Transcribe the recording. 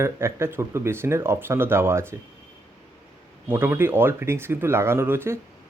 একটা ছোট্ট বেসিনের অপশানও দেওয়া আছে। মোটামুটি অল ফিটিংস কিন্তু লাগানো রয়েছে।